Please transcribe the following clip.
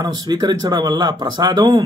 మనం స్వీకరించడం వల్ల ప్రసాదం.